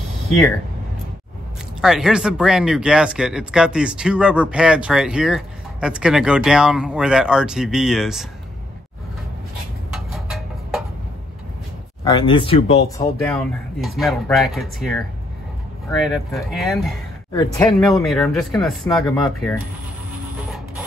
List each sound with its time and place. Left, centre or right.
1.8 s speech: centre
9.9 s a sound: centre
12.0 s speech: centre
12.9 s speech: centre
17.3 s speech: centre